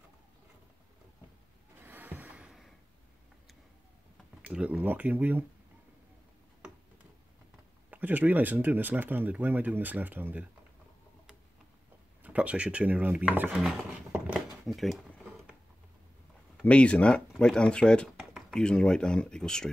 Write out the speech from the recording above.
The little locking wheel. I just realised I'm doing this left-handed. Why am I doing this left-handed? Perhaps I should turn it around to be easier for me. Okay. Amazing that. Right hand thread, using the right hand, it goes straight.